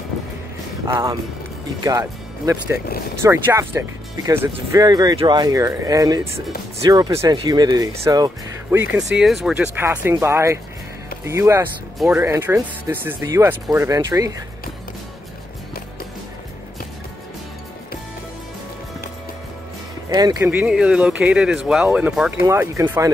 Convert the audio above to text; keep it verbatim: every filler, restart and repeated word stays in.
Um, you've got lipstick, sorry, chapstick, because it's very, very dry here and it's zero percent humidity. So what you can see is we're just passing by the U S border entrance. This is the U S port of entry. And conveniently located as well in the parking lot, you can find